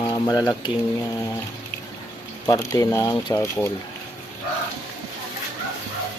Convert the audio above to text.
Malalaking parte ng charcoal.